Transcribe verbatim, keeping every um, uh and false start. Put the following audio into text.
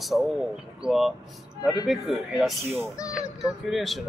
作を僕はなるべく減らすように、投球練習の。